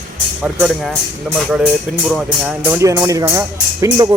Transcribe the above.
மர்க்காடுங்க. இந்த மர்க்காடு பின்புறம் இதுங்க. இந்த வண்டி என்ன பண்ணியிருக்காங்க, பின்பக்கம்.